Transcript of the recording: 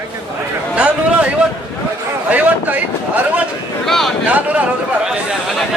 450, 55, 60, 460 ರೂಪಾಯಿ.